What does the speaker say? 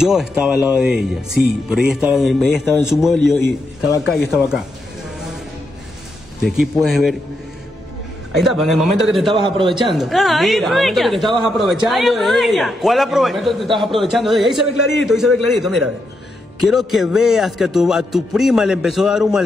Yo estaba al lado de ella, sí, pero ella estaba en su mueble y yo estaba acá, y yo estaba acá. De aquí puedes ver. Ahí está, pues en el momento que te estabas aprovechando. Ah, ahí Mira, en el momento que te estabas aprovechando de ella. ¿Cuál En el momento que te estabas aprovechando de ella. Ahí se ve clarito, ahí se ve clarito, mira. Quiero que veas que a tu prima le empezó a dar un mal.